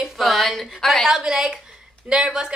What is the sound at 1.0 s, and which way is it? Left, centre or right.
A woman's voice, centre.